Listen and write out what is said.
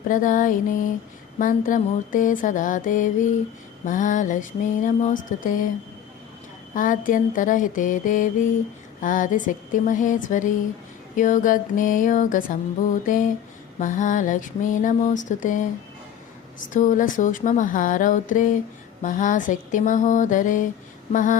ప్రదాయిని మంత్రమూర్తే సదా దేవి మహాలక్ష్మీ నమోస్తుతే. ఆద్యంతరహితే దేవి ఆదిశక్తి మహేశ్వరి యోగజ్ఞే యోగ సంభూతే మహాలక్ష్మీ నమోస్తుతే. స్థూల సూక్ష్మ మహారౌద్రే మహాశక్తి మహోదరే. మహా.